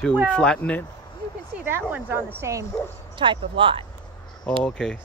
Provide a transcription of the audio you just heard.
To flatten it? You can see that one's on the same type of lot. Oh, okay.